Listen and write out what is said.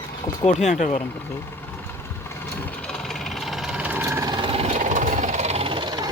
খুব কঠিন একটা গরম পড়ছে।